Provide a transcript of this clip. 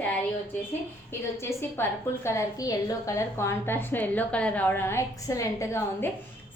శారీ వచ్చేసి ఇది వచ్చేసి పర్పుల్ కలర్కి ఎల్లో కలర్ కాంట్రాస్ట్లో ఎల్లో కలర్ రావడం ఎక్సలెంట్గా ఉంది.